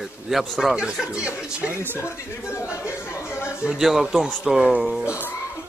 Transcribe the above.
Я б с радостью. Но дело в том, что